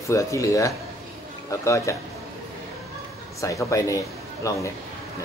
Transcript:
เฟือกที่เหลือ เราก็จะ ใส่เข้าไปในร่องนี้